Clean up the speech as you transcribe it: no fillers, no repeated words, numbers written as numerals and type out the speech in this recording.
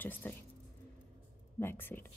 వచ్చేస్తాయి back side.